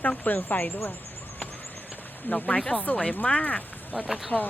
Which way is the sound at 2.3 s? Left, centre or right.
Left.